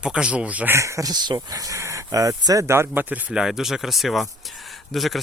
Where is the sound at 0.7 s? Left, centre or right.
Right.